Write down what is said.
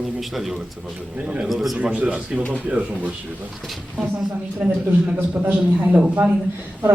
Nie myśleli o lekceważeniu. Nie, no chodzi mi przede wszystkim o tą pierwszą właściwie, tak? Są z nami trener drużyny gospodarzy Michajlo Uvalin oraz